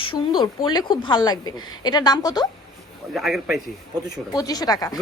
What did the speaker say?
সুন্দর, পরলে খুব ভালো লাগবে। এটার দাম কত? আগের পাইছি 2500 টাকা। 2500 টাকা।